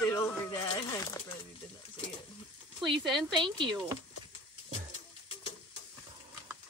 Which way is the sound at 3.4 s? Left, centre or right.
Centre.